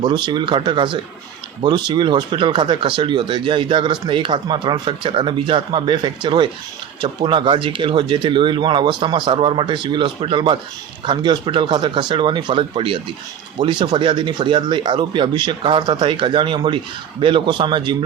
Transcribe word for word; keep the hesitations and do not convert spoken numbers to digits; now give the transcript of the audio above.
Bharuch civil ખાતે ખાતે Bharuch civil hospital ખાતે ખસેડ્યો હતો, જ્યાં ઇજાગ્રસ્તને એક હાથમાં ત્રણ ફ્રેક્ચર અને બીજા હાથમાં બે ફ્રેક્ચર હોય, ચપ્પુના ઘા ઝીકેલ હોય, જેથી લોહીલુહાણ અવસ્થામાં સારવાર માટે સિવિલ હોસ્પિટલ બાદ ખાનગી હોસ્પિટલ ખાતે ખસેડવાની ફરજ પડી હતી. પોલીસે ફરિયાદીની ફરિયાદ લઈ આરોપી અભિષેક કહાર તથા એક અજાણ્યો મળી બે લોકો સામે જીમલા.